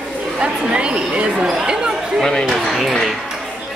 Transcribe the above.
That's neat, isn't it? Isn't that cute? My name is Annie.